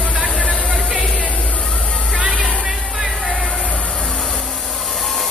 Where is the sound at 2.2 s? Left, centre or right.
Centre.